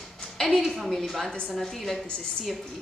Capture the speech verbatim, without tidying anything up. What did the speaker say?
In hierdie familieband is daar natuurlik, dis 'n sepie.